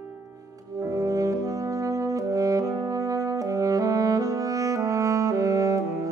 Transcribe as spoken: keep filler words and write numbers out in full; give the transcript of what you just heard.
(no speech)